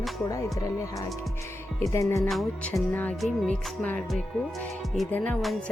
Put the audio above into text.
ಕೂಡ ಇದರಲ್ಲಿ ಹಾಕಿ ಇದನ್ನು ನಾವು ಚೆನ್ನಾಗಿ ಮಿಕ್ಸ್ ಮಾಡಬೇಕು. ಇದನ್ನು ಒಂದು.